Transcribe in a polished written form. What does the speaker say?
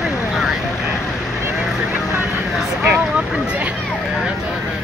It's all up and down.